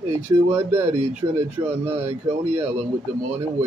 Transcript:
HY Daddy, Trinitron 9, Coney Island with the morning.